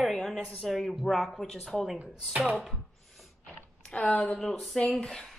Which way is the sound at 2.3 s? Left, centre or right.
Right.